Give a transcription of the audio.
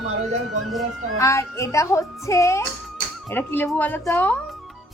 আর এটা হচ্ছে, এটা কি লেবু বলো তো?